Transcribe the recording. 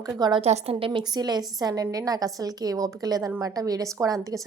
గొడవ చేస్తుంటే మిక్సీలో వేసేసానండి. నాకు అసలుకి ఓపిక లేదనమాట. వీడియోస్ కూడా అందుకే.